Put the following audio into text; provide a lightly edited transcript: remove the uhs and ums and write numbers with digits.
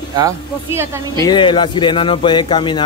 ¿Ah? Cocida también. Mire, la sirena no puede caminar.